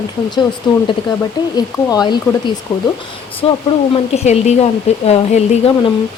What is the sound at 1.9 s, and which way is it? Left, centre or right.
Speech, centre.